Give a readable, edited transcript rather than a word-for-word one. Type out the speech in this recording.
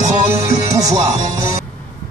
Prendre le pouvoir.